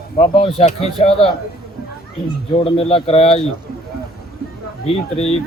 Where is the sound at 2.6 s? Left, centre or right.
Left.